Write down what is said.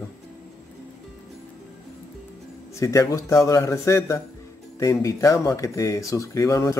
Si te ha gustado la receta, te invitamos a que te suscribas a nuestro